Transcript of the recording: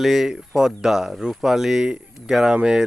পদ্মা রূপালী গ্রামের।